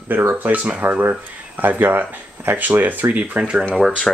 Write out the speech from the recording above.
Bit of replacement hardware. I've got actually a 3D printer in the works right.